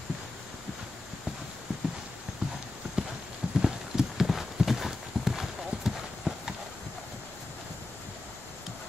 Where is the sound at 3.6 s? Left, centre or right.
Centre.